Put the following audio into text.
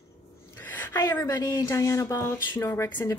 Hi everybody, Diana Balch, Norwex.